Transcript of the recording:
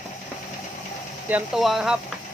เตรียมตัวนะครับ